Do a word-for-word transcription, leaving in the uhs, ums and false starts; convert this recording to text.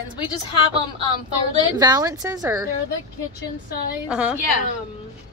We just have them um, folded. Valances or? They're the kitchen size. Uh-huh. Yeah. Um,